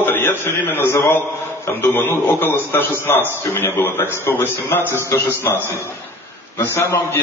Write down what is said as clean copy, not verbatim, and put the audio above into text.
Я все время называл, там, думаю, ну, около 116 у меня было так, 118, 116. На самом деле,